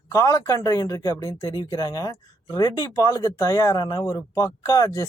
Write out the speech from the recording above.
காலக்கன்று இருக்கு அப்படின்னு தெரிவிக்கிறாங்க. ரெடி பாலுக்கு தயாரான ஒரு பக்கா.